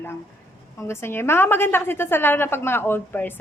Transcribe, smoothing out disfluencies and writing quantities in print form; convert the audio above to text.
Lang. Kung gusto niyo. Mga maganda kasi ito sa lalo na pag mga old person.